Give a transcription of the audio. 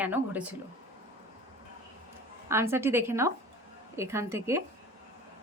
কেন ঘটেছিল? আনসারটি দেখে নাও এখান থেকে।